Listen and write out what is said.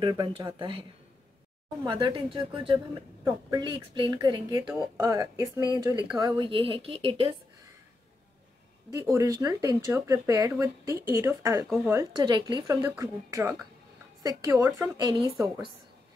बन जाता है। तो मदर टिंचर को जब हम प्रॉपरली एक्सप्लेन करेंगे तो इसमें जो लिखा हुआ है वो ये है कि it is the original tincture prepared with the aid of alcohol directly from the crude drug secured from any source.